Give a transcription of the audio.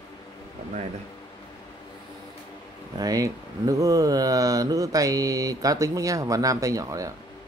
Con này đây. Đấy, nữ tay cá tính nhá và nam tay nhỏ đấy ạ.